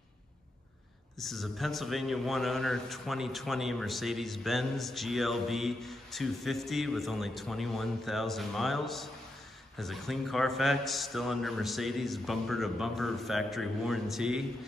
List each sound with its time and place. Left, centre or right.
1.2 s a man's voice: centre